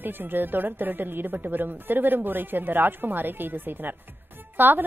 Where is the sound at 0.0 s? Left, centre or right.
Right.